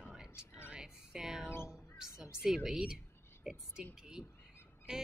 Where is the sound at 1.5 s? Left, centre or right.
Left.